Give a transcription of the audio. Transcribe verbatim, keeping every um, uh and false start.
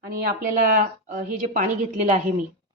आणि आपल्याला हे जे पाणी घेतलेलं आहे मी.